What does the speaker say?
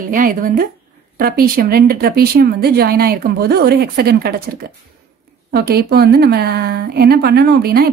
இல்லையா, இது வந்து ட்ரபீசியம், ரெண்டு ட்ரபீசியம் வந்து ஜாயின் ஆகிருக்கும் போது ஒரு ஹெக்ஸகன் கிடச்சிருக்கு. ஓகே, இப்போ வந்து நம்ம என்ன பண்ணணும் அப்படின்னா,